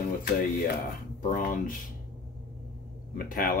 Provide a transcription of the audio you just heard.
With a bronze metallic.